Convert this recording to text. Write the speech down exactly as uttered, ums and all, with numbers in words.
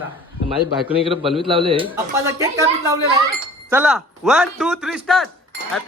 माझ्या बायकोने इकडे बनवीत लावले. आप्पाला केक कापीत लावलेला आहे. चला, one two three start.